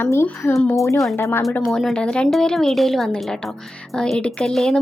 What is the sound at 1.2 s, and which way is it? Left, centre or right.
Speech, left.